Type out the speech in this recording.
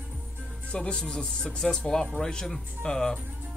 So this was a successful operation.